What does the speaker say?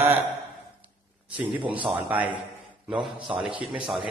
สิ่งที่ผมสอนไปเนาะสอนให้คิดไม่สอนให้